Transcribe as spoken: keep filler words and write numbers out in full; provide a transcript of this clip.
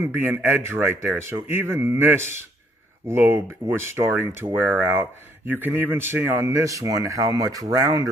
Be an edge right there. So even this lobe was starting to wear out. You can even see on this one how much rounder.